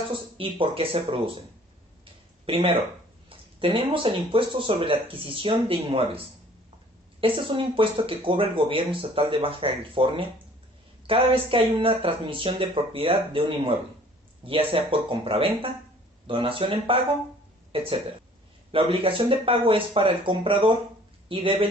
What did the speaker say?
Y por qué se producen. Primero, tenemos el impuesto sobre la adquisición de inmuebles. Este es un impuesto que cobra el gobierno estatal de Baja California cada vez que hay una transmisión de propiedad de un inmueble, ya sea por compraventa, donación en pago, etc. La obligación de pago es para el comprador y debe